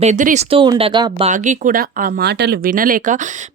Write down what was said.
బెదిరిస్తూ ఉండగా బాగి కూడా ఆ మాటలు వినలేక.